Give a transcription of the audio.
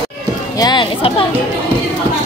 Yan, isa pa.